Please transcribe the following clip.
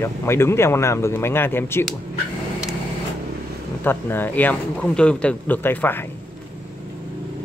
Máy đứng thì em còn làm được, thì máy ngang thì em chịu. Thật là em cũng không chơi được tay phải.